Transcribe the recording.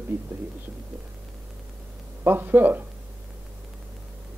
Bitterhet och så vidare. Varför?